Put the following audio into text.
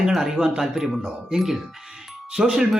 അറിയുവാൻ താല്പര്യമുണ്ടോ? എങ്കിൽ സോഷ്യൽ